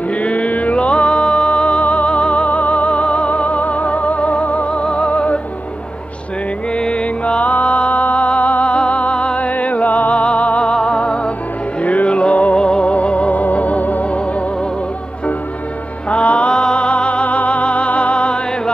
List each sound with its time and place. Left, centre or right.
0.1 s music: left
6.7 s music: left
10.6 s music: left
11.8 s music: left
12.5 s music: left
13.3 s music: left
16.1 s music: left